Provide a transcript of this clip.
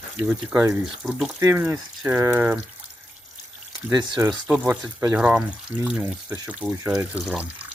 І витікає віск. Продуктивність десь 125 грам мінімум, це що виходить з рамки.